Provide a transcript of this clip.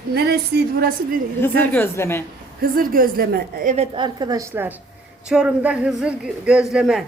Neresiydi burası? Hızır gözleme. Hızır Gözleme. Evet arkadaşlar. Çorum'da Hızır Gözleme.